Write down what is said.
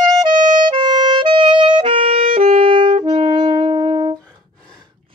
(no speech)